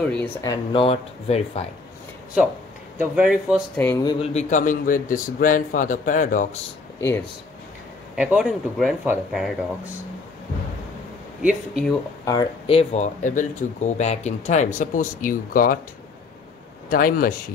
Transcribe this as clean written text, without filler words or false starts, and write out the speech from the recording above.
And not verified. So the very first thing we will be coming with this grandfather paradox is, according to grandfather paradox, if you are ever able to go back in time, suppose you got time machine.